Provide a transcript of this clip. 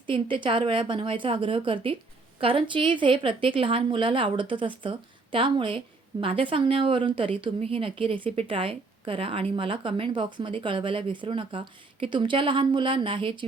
3 ते 4 वेळा बनवायचा आग्रह करतील, कारण चीज हे प्रत्येक लहान मुलाला आवडतच असतं. त्यामुळे माझ्या सांगण्यावरून तरी तुम्ही ही नक्की रेसिपी ट्राय करा आणि मला कमेंट बॉक्समध्ये कळवायला विसरू नका की तुमच्या लहान मुलांना हे.